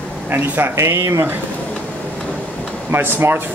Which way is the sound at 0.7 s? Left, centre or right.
Right.